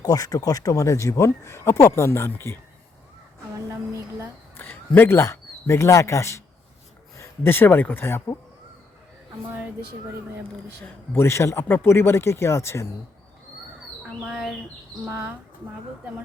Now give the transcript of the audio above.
কষ্ট, কষ্ট মানে জীবন। আপু, আপনার নাম কি? আমার নাম মেঘলা। মেঘলা, মেঘলা আকাশ। দেশের বাড়ি কোথায় আপু? আমার দেশের বাড়ি ভাইয়া বরিশাল। বরিশাল। আপনার পরিবারে কে কে আছেন? আমার মা, মা বলতে আমার